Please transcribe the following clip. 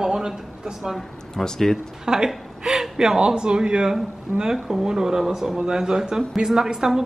Ohne dass man... Was geht? Hi. Wir haben auch so hier, ne, Komodo oder was auch immer sein sollte. Wir sind nach Istanbul.